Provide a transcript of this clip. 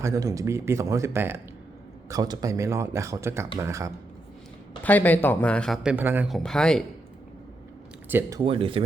จนถึงปี 2018 เขาจะไปไม่รอดและเขาจะกลับมาครับ ไพ่ใบต่อมาครับ เป็นพลังงานของไพ่7ถ้วยหรือ